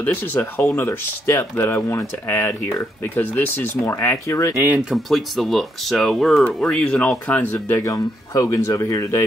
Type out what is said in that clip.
This is a whole nother step that I wanted to add here because this is more accurate and completes the look. So we're using all kinds of Diggum Hogans over here today.